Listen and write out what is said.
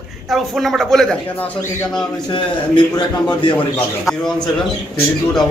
এবং ফোন নাম্বারটা বলে দেন। ঠিকানা, আসার ঠিকানা হচ্ছে মিরপুর 1 নম্বর দিয়াবাড়ি বাজার, 01732।